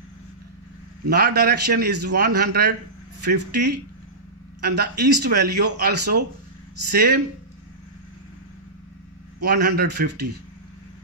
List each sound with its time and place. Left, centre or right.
1.0 s a man's voice: right
9.4 s a man's voice: right